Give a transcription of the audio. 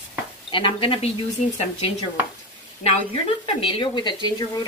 And I'm going to be using some ginger root. Now, if you're not familiar with the ginger root,